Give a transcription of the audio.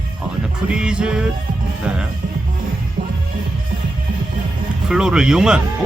근데 프리즈, 네. 플로우를 이용한.